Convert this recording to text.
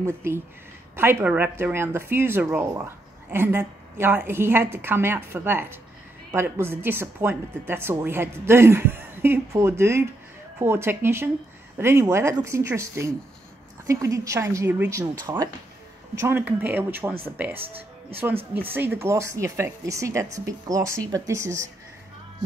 With the paper wrapped around the fuser roller, and that he had to come out for that. But it was a disappointment that that's all he had to do. Poor dude, poor technician. But anyway, that looks interesting. I think we did change the original type. I'm trying to compare which one's the best. This one's, you can see the glossy effect. You see that's a bit glossy, but this is